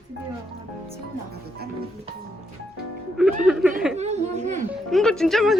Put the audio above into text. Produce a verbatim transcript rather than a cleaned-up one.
드디어 한 세우나가도 딴 이거 진짜 맛있.